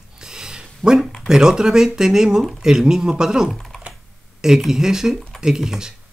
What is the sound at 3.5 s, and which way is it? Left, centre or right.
Computer keyboard, centre.